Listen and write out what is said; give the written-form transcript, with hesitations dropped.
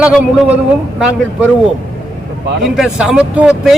உலகம் முழுவதும் நாங்கள் பெறுவோம். இந்த சமத்துவத்தை.